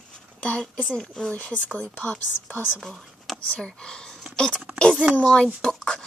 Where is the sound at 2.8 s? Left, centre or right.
Centre.